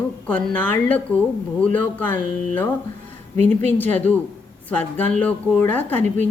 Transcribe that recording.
కొన్నాళ్లకు భూలోకంలో వినిపించదు, స్వర్గంలో కూడా.